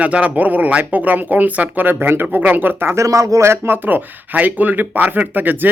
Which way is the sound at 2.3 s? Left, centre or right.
Right.